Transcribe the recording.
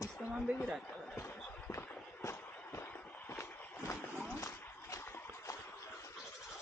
20 تومن بگیر حداقل.